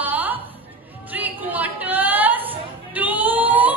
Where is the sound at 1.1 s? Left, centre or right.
Centre.